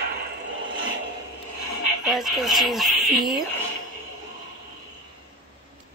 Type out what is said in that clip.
You guys can see his feet.